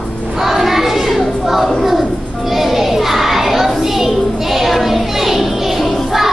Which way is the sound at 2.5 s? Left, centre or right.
Centre.